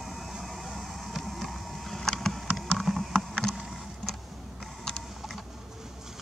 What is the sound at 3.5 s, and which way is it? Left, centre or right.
Boat, centre.